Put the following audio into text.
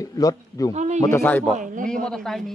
รถอยู่ มอเตอร์ไซค์บ่ มีมอเตอร์ไซค์มี